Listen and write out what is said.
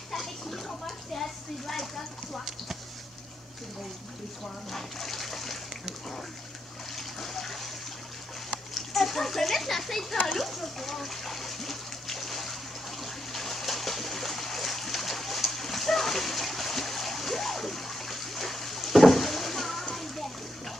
Ça fait crier mon père qui t'est assis ses doigts avec pour toi. C'est drôle, c'est soir. Attends, je vais mettre la tête dans l'eau, je vais voir.